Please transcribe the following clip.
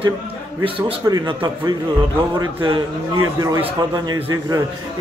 Vi ste uspeli na takvu igru da odgovorite, nije bilo ispadanja iz igre.